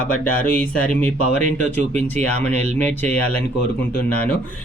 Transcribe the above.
కాబడ్డారు. ఈసారి మీ పవర్ ఏంటో చూపించి ఆమెను ఎలిమినేట్ చేయాలని కోరుకుంటున్నాను.